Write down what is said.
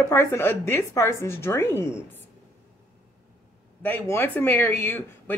The person of this person's dreams. They want to marry you, but